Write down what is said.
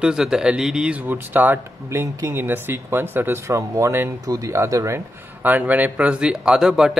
Notice that the LEDs would start blinking in a sequence, that is from one end to the other end, and when I press the other button,